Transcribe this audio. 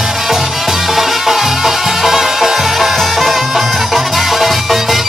(no speech)